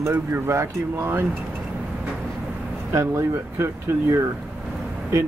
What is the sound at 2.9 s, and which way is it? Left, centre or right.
Speech, right.